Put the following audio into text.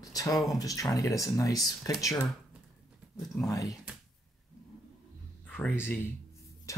The toe, I'm just trying to get us a nice picture with my crazy toe.